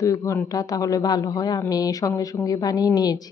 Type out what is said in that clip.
2 ঘন্টা, তাহলে ভালো হয়। আমি সঙ্গে সঙ্গে বানিয়ে নিয়েছি।